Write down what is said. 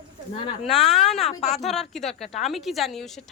না না। না না, পা ধরার কি দরকার? আমি কি জানি ও সে।